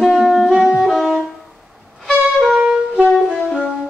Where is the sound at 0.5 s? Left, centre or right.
Centre.